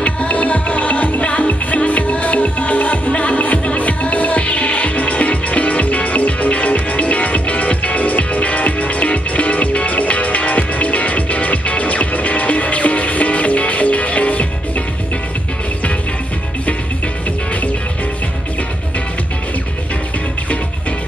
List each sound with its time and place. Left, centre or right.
0.0 s music: left